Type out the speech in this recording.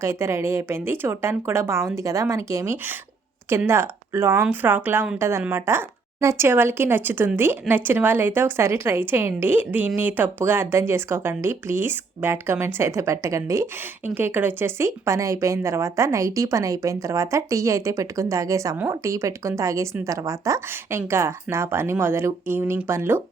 అయితే రెడీ అయిపోయింది. చూడటానికి కూడా బాగుంది కదా, మనకేమి కింద లాంగ్ ఫ్రాక్లా ఉంటుంది అనమాట. నచ్చే వాళ్ళకి నచ్చుతుంది, నచ్చిన వాళ్ళైతే ఒకసారి ట్రై చేయండి. దీన్ని తప్పుగా అర్థం చేసుకోకండి please, bad comments అయితే పెట్టకండి. ఇంకా ఇక్కడ వచ్చేసి పని అయిపోయిన తర్వాత, నైటీ పని అయిపోయిన తర్వాత టీ అయితే పెట్టుకుని తాగేసాము. టీ పెట్టుకుని తాగేసిన తర్వాత ఇంకా నా పని మొదలు, ఈవినింగ్ పనులు.